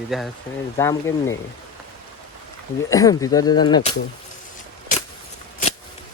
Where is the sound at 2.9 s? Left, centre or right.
Centre.